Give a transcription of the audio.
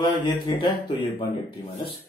ये थीटा है तो ये 180 माइनस।